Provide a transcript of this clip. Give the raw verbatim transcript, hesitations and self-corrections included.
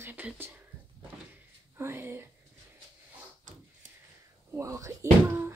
Rettet. Weil, wo auch immer.